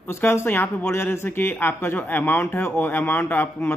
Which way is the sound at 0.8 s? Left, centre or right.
Left.